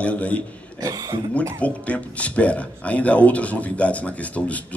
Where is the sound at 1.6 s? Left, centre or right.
Left.